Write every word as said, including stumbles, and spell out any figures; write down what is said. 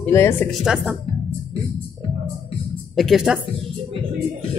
Ile jest? Jakiś czas tam? Jaki jest czas?